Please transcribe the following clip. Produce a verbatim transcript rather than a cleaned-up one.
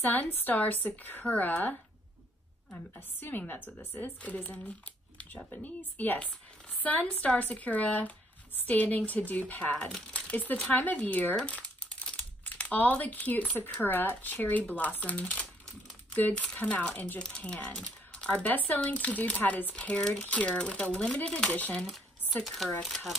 Sunstar Sakura. I'm assuming that's what this is. It is in Japanese. Yes, Sunstar Sakura standing to do pad. It's the time of year all the cute Sakura cherry blossom goods come out in Japan. Our best-selling to-do pad is paired here with a limited edition Sakura cover.